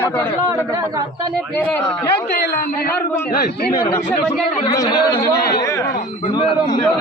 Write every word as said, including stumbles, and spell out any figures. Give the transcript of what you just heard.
ಜಗಳ ಆಡಿದ್ರೆ ಅದ್ರ ಅರ್ಥನೇ ಬೇರೆ ಇರುತ್ತೆ. ಎಲ್ಲರ ಮುಂದೆ. ನೀನು ಒಂದ್ ನಿಮಿಷ ಮಂಜಣ್ಣ.